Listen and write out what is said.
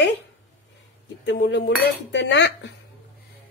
Kita mula-mula kita nak